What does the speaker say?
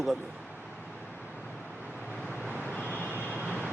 Kamerhe.